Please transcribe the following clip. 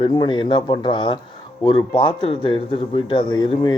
பெண்மணி என்ன பண்ணுறா, ஒரு பாத்திரத்தை எடுத்துகிட்டு போயிட்டு அந்த எருமையை.